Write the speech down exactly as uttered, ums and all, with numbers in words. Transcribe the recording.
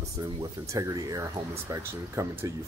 With Integrity Air Home Inspection coming to you.